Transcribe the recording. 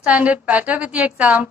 Understand it better with the example.